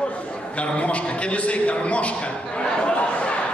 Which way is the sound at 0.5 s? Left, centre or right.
Left.